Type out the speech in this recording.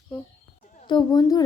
তো বন্ধুরা।